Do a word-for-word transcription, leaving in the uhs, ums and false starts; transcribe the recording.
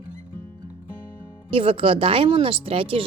І викладаємо наш третій.